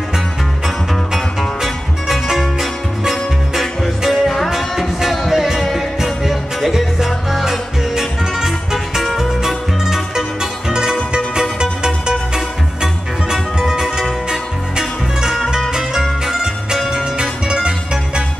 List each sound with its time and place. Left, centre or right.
1.6 s music: centre; by 18.2 s right